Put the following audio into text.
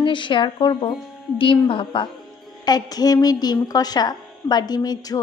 Share করব ডিম ভাপা, একঘেয়েমি ডিম কষা বা ডিমের ঝোল।